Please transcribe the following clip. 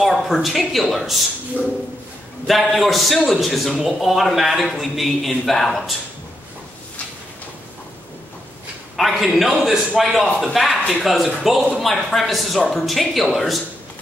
Are particulars, that your syllogism will automatically be invalid. I can know this right off the bat because if both of my premises are particulars,